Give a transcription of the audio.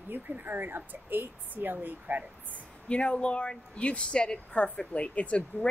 You can earn up to 8 CLE credits. You know, Lauren, you've said it perfectly. It's a great